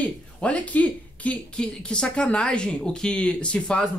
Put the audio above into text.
Olha que sacanagem o que se faz no